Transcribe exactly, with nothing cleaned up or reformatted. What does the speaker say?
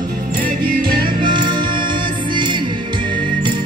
Have you ever seen the rain?